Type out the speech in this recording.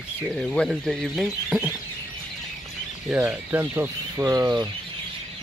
It's Wednesday evening. Yeah, 10th of